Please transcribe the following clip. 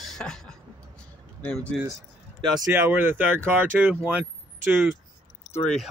Name of Jesus. Y'all see how we're the third car too? 1, 2, 3.